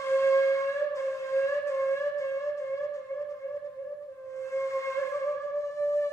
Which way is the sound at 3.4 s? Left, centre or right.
Left.